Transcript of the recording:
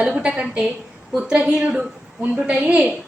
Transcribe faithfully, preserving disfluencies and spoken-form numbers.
కలుగుట కంటే పుత్రహీనుడు ఉండుటయే.